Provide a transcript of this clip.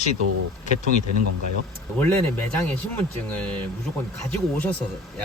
씨도 개통이 되는 건가요? 원래는 매장에 신분증을 무조건 가지고 오셔서.